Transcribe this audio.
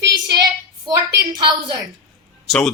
Fee છે 14,000. 14.